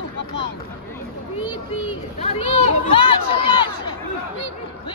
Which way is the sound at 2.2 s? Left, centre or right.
Left.